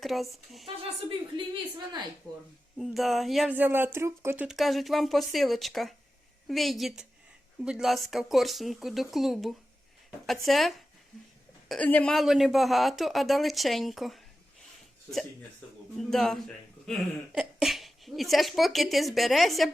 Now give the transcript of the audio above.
Якраз. Ну, та ж я собі в хліві свиней кормю. Да, я взяла трубку, тут кажуть, вам посилочка. Вийдіть, будь ласка, в Корсунку до клубу. А це не мало, не багато, а далеченько. Сусіднє село. Да. Далеченько. І це ж поки ти зберешся,